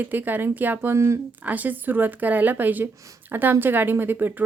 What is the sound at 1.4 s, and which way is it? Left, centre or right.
Speech, right.